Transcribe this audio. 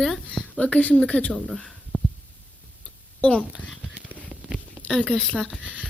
Bakın şimdi kaç oldu? 10. Arkadaşlar.